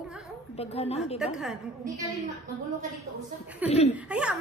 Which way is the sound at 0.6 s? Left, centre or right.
Centre.